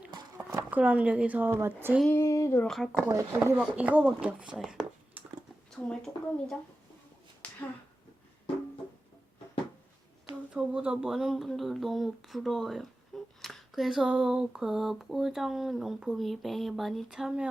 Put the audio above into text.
그럼 여기서 마치도록 할 거고요. 이거밖에 없어요. 정말 조금이죠? 저보다 많은 분들 너무 부러워요. 그래서 그 포장용품 이뱅에 많이 참여.